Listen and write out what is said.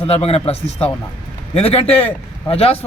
సందర్భంగా నేను ప్రశ్నిస్తూ ఉన్నా. ఎందుకంటే ప్రజాస్వామ్య